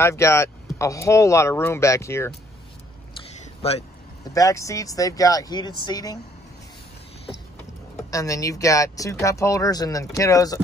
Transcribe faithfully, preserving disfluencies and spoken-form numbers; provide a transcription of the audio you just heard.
I've got a whole lot of room back here. But the back seats, they've got heated seating. And then you've got two cup holders, and then kiddos.